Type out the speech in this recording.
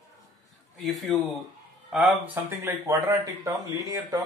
If you have something like quadratic term, linear term,